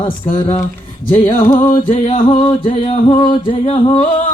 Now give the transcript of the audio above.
భాస్కర జయ హో జయ హో జయ హో జయ హో.